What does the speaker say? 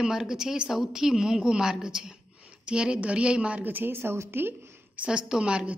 માર્ગ છે એ સૌથી મોંઘો માર્ગ છે, જ્યારે દરિયાઈ માર્ગ છે એ સૌથી સસ્તો માર્ગ.